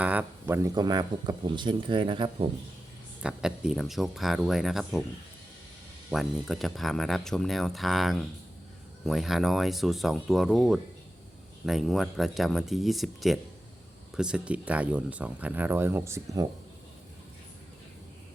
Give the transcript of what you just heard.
บวันนี้ก็มาพบกับผมเช่นเคยนะครับผม กับแอดตีนำโชคพารวยนะครับผม วันนี้ก็จะพามารับชมแนวทาง หวยฮานอยสูตร 2 ตัวรูด ในงวดประจำวันที่ 27 พฤศจิกายน 2566